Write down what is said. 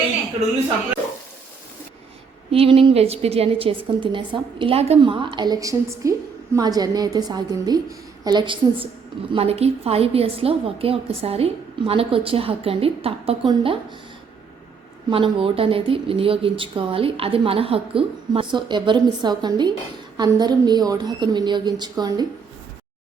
ఇక్కడ ఉంది. Evening veg biryani చేసుకొని తినేసాం. ఇలాగ మా ఎలక్షన్స్కి మా జర్నీ అయితే సాగింది. ఎలక్షన్స్ మనకి 5 ఇయర్స్లో ఒకే ఒక్కసారి మనకు వచ్చే హక్కు అండి. తప్పకుండా మనం ఓటు అనేది వినియోగించుకోవాలి, అది మన హక్కు. సో ఎవరు మిస్ అవ్వకండి, అందరూ మీ ఓటు హక్కును వినియోగించుకోండి.